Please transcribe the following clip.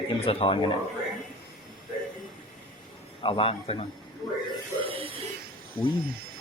ที่มันสะท้อนกันเนี่ย เอาบ้างสักหน่อย อุ้ย